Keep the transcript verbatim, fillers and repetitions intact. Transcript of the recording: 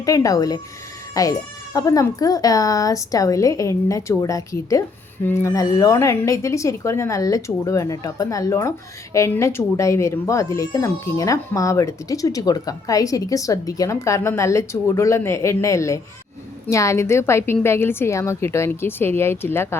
ഉണ്ടാവില്ലേ അതിൽ. അപ്പം നമുക്ക് സ്റ്റവിൽ എണ്ണ ചൂടാക്കിയിട്ട് നല്ലോണം എണ്ണ, ഇതിൽ ശരിക്കും പറഞ്ഞാൽ നല്ല ചൂട് വേണം കേട്ടോ. അപ്പം നല്ലോണം എണ്ണ ചൂടായി വരുമ്പോൾ അതിലേക്ക് നമുക്കിങ്ങനെ മാവെടുത്തിട്ട് ചുറ്റി കൊടുക്കാം. കൈ ശരിക്കും ശ്രദ്ധിക്കണം, കാരണം നല്ല ചൂടുള്ള എണ്ണയല്ലേ. ഞാനിത് പൈപ്പിംഗ് ബാഗിൽ ചെയ്യാൻ നോക്കിയിട്ടോ, എനിക്ക് ശരിയായിട്ടില്ല.